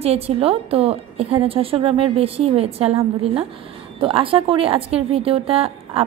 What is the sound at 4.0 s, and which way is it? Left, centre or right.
Speech, right.